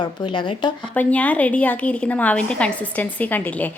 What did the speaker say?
കുഴപ്പമില്ല കേട്ടോ. അപ്പം ഞാൻ റെഡിയാക്കിയിരിക്കുന്ന മാവിന്റെ കൺസിസ്റ്റൻസി കണ്ടില്ലേ?